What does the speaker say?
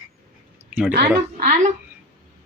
ನೋಡಿ. ಆನು ಆನು.